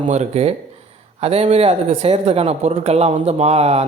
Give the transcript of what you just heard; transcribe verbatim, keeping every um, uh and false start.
இருக்குது. அதேமாரி அதுக்கு செய்கிறதுக்கான பொருட்கள்லாம் வந்து மா.